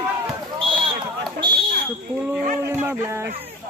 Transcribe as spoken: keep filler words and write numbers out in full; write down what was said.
Sepuluh lima belas.